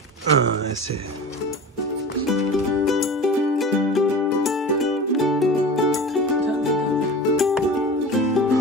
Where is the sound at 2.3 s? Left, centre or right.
Centre.